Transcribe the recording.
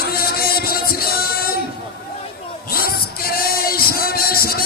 আমি আগেই বলেছিলাম, আজকের এই সমাবেশ।